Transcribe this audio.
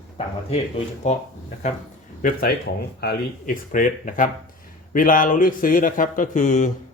ต่างประเทศโดยเฉพาะนะครับ เว็บไซต์ของ AliExpress นะครับ เวลาเราเลือกซื้อนะครับก็คือ